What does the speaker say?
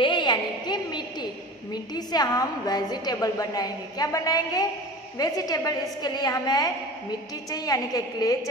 यानी कि मिट्टी, मिट्टी से हम वेजिटेबल बनाएंगे। क्या बनाएंगे? वेजिटेबल। इसके लिए हमें मिट्टी चाहिए यानी कि क्ले।